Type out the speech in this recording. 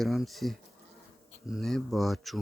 Рамці не бачу.